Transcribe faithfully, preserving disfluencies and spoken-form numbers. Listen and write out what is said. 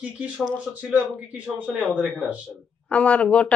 কি কি সমস্যা ছিল এবং কি কি সমস্যা নিয়ে আমাদের এখানে আসছেন? আমার গোটা।